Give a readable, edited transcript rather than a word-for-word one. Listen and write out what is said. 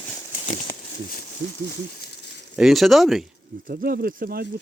А він ще добрий? Ну та добре, це мають бути.